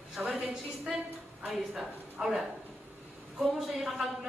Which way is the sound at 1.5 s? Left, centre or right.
Centre.